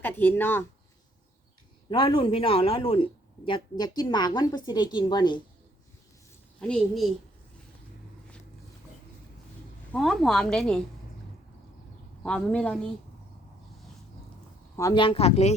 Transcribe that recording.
กระถินเนาะ รอรุ่นพี่น้องรอรุ่นอยากกินหมากมันสิได้กินบ่นี่ อันนี้นี่ หอมหอมเด้นี่ หอมไหมเรานี่ หอมยางคักเลย